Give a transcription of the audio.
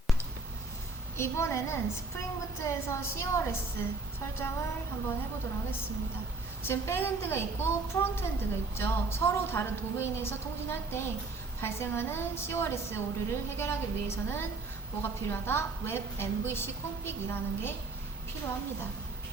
이번에는 Spring Boot에서 CORS 설정을 한번 해보도록 하겠습니다. 지금 backend가 있고 frontend가 있죠. 서로 다른 도메인에서 통신할 때 발생하는 CORS 오류를 해결하기 위해서는 뭐가 필요하다? Web MVC config이라는 게 필요합니다.